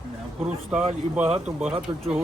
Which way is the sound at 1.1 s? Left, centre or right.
Centre.